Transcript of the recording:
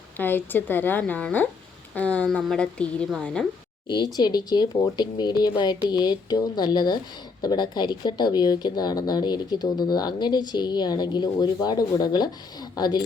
അയച്ചു തരാനാണ് നമ്മുടെ തീരുമാനം. ഈ ചെടിക്ക് പോട്ടിംഗ് മീഡിയമായിട്ട് ഏറ്റവും നല്ലത് നമ്മുടെ കരിക്കട്ട ഉപയോഗിക്കുന്നതാണെന്നാണ് എനിക്ക് തോന്നുന്നത്. അങ്ങനെ ചെയ്യുകയാണെങ്കിൽ ഒരുപാട് ഗുണങ്ങൾ അതിൽ.